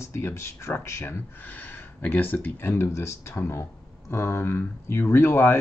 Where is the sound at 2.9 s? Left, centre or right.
Left.